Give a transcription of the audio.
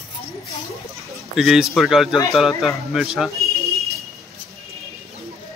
देखिए इस प्रकार जलता रहता है हमेशा।